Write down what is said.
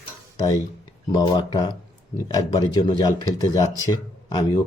তাই বাবা একটা একবারের জন্য জাল ফেলতে যাচ্ছে, আমিও।